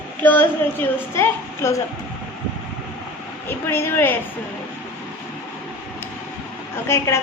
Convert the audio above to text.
Close నుంచి చూస్తే closeup. ఇప్పుడు ఇది కూడా చేస్తుంది. ఓకే, ఇక్కడ.